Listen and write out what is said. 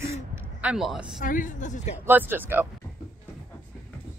I'm lost. Let's just go. Let's just go.